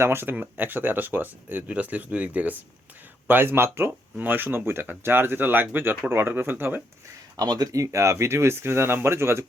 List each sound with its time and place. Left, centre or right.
0.0 s speech: right
7.3 s speech: right
7.7 s speech: right